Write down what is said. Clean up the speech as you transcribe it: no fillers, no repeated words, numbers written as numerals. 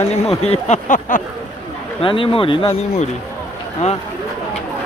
Nani muri. Nani muri, nani muri. Ah.